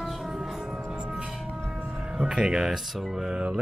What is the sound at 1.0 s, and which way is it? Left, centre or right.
Music, right.